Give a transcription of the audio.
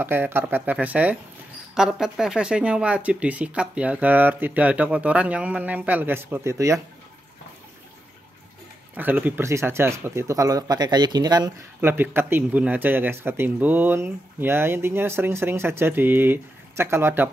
Pakai karpet PVC. Karpet PVC-nya wajib disikat ya, agar tidak ada kotoran yang menempel guys, seperti itu ya. Agar lebih bersih saja seperti itu. Kalau pakai kayak gini kan lebih ketimbun aja ya guys, ketimbun ya. Intinya sering-sering saja dicek kalau ada.